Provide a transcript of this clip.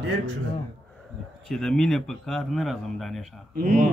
چې د مینې په کار نه راځم دانشه.